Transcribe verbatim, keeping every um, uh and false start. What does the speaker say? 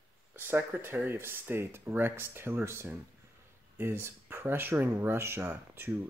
Secretary of State Rex Tillerson is pressuring Russia to